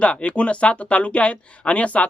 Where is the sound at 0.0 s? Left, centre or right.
Left.